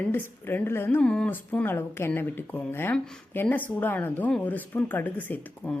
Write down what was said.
2லேருந்து 3 spoon அளவுக்கு எண்ணெய் விட்டுக்கோங்க. எண்ணெய் சூடானதும் 1 ஸ்பூன் கடுகு சேர்த்துக்கோங்க.